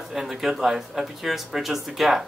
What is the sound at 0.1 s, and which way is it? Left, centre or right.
Speech, centre.